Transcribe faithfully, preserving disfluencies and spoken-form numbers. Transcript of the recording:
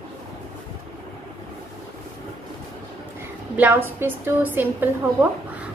Blouse পিচটো simple হ'ব।